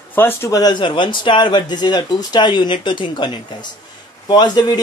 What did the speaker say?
First two puzzles are 1 star, but this is a 2 star. You need to think on it, guys. Pause the video.